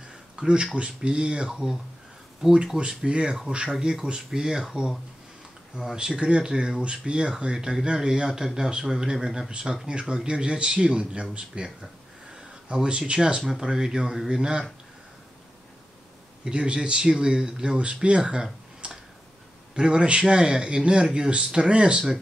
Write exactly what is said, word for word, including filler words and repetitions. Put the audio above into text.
Ключ к успеху, путь к успеху, шаги к успеху, секреты успеха и так далее. Я тогда в свое время написал книжку «А где взять силы для успеха?». А вот сейчас мы проведем вебинар «Где взять силы для успеха», превращая энергию стресса.